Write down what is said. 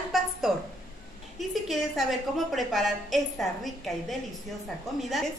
Al pastor. Y si quieres saber cómo preparar esta rica y deliciosa comida,